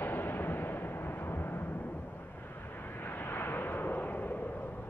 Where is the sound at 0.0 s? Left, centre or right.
Left.